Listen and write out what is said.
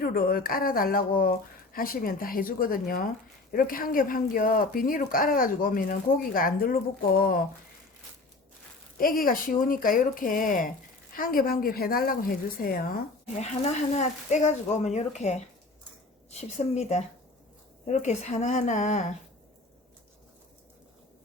비닐을 깔아달라고 하시면 다 해주거든요. 이렇게 한 겹 한 겹 비닐로 깔아가지고 오면은 고기가 안 들러붙고 떼기가 쉬우니까 이렇게 한 겹 한 겹 해달라고 해주세요. 하나하나 떼가지고 오면 이렇게 쉽습니다. 이렇게 해서 하나하나.